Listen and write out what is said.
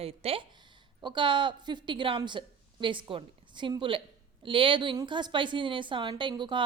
అయితే ఒక 50 గ్రామ్స్ వేసుకోండి, సింపులే. లేదు ఇంకా స్పైసీ తినేస్తామంటే ఇంకొక